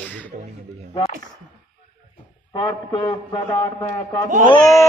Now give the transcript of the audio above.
भारत के इस मैदान में काफी।